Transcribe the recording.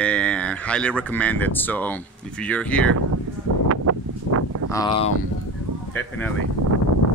And highly recommended. So if you're here, definitely.